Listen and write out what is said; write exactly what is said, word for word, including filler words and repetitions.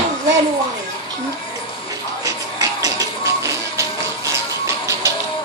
Red wine.